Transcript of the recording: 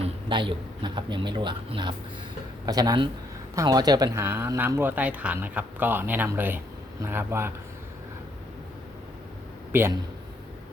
ได้อยู่นะครับ ยังไม่รั่วนะครับ เพราะฉะนั้นถ้าหากว่าเจอปัญหาน้ำรั่วใต้ฐานนะครับ ก็แนะนำเลยนะครับว่า เปลี่ยน